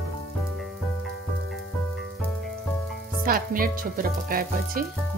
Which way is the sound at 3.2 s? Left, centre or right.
Right.